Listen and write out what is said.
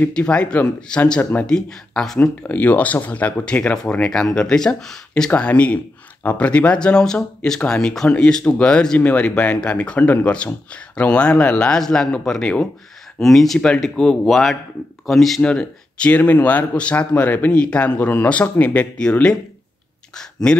55 र सांसदमाथि आफ्नो यो असफलताको ठेक्रा फोर्ने काम गर्दैछ। यसको हामी प्रतिवाद जनाउँछौँ, यसको हामी यस्तो गैर जिम्मेवारी बयानको हामी खण्डन गर्छौँ र उहाँहरूलाई लाज लाग्नुपर्ने हो। म्युनिसिपालिटीको ward commissioner, chairman उहाँहरूको साथमा रहे पनि यी काम गर्नु नसक्ने व्यक्तिहरूले मेरो।